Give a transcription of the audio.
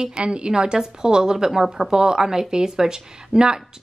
And you know, it does pull a little bit more purple on my face, which I'm not